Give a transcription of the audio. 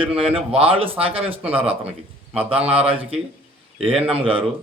జరిగినా కానీ వాళ్ళు సహకరిస్తున్నారు అతనికి. మద్దాల నాగరాజుకి ఏఎన్ఎం గారు.